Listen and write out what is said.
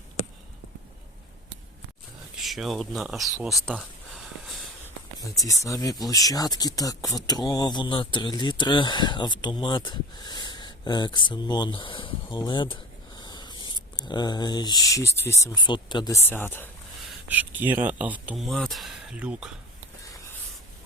Так, ще одна А6 на цій самій площадці. Так, кватрова вона, 3 літри, автомат, ксенон LED, 6850. Шкіра, автомат, люк.